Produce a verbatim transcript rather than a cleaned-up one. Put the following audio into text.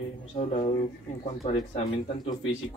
Hemos hablado en cuanto al examen tanto físico.